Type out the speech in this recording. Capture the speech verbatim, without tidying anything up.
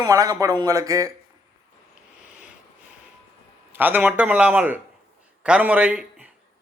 வழங்கப்படும் உங்களுக்கு. அது மட்டும் இல்லாமல் கருமுறை.